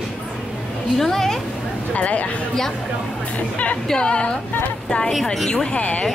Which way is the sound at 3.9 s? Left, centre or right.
Left.